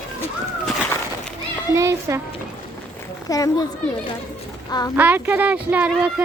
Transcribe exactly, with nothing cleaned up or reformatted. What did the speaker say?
Neyse. Kerem gözükmüyor zaten. Ahmet. Arkadaşlar bakın.